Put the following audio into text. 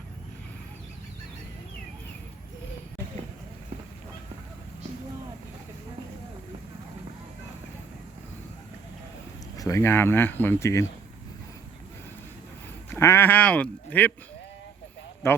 สวยงามนะ เมืองจีน อ้าวทิพย์ ดอก